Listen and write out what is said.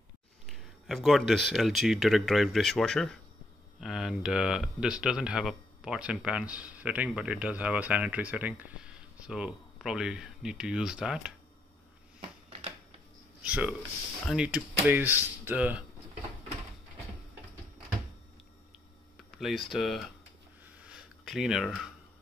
I've got this LG DirectDrive dishwasher, and this doesn't have a pots and pans setting, but it does have a sanitary setting, so probably need to use that. So I need to place the cleaner.